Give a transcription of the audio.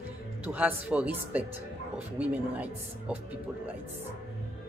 To ask for respect of women's rights, of people rights.